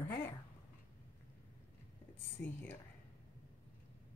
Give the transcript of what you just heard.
Hair. Let's see here.